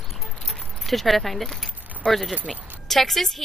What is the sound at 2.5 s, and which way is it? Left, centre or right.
Keys jangling, right.